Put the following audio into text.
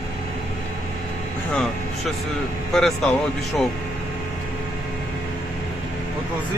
Щось перестав, обійшов. От.